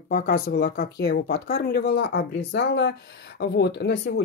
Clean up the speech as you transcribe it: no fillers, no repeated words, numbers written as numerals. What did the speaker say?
Показывала, как я его подкармливала, обрезала. Вот, на сегодня.